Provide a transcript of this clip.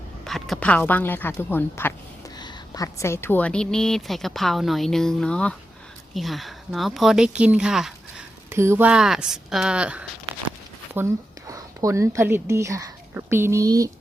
ผัดกะเพราบ้างแล้วค่ะ ทุกคนผัดใส่ถั่วนิดๆใส่กะเพราหน่อยนึงเนาะ นี่ค่ะเนาะพอได้กินค่ะ ถือว่า ผลผลิตดีค่ะ ปีนี้